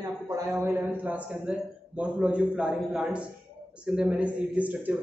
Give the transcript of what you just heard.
आपको पढ़ाया होगा 11th class के अंदर morphology of flowering plants, उसके अंदर मैंने सीड के स्ट्रक्चर।